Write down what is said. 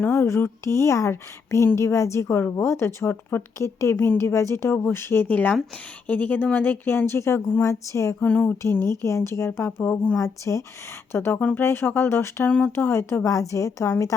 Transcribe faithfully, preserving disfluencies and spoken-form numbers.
রুটি আর ভেন্ডি ভাজি করব। তো ঝটপট কেটে ভেন্ডি ভাজিটাও বসিয়ে দিলাম। এদিকে তোমাদের ক্রিয়াংশিকা ঘুমাচ্ছে, এখনও উঠিনি। ক্রিয়াংশিকার পাপাও ঘুমাচ্ছে। তো তখন প্রায় সকাল দশটার মতো হয়তো বাজে। তো আমি।